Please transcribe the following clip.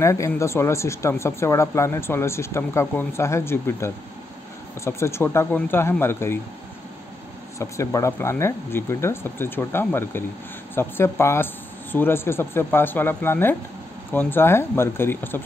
In the solar system, सबसे बड़ा planet solar system का कौन सा है? जुपिटर। और सबसे छोटा कौन सा है? मरकरी। सबसे बड़ा प्लानेट जुपिटर, सबसे छोटा मरकरी। सबसे पास, सूरज के सबसे पास वाला प्लानेट कौन सा है? मरकरी। और सबसे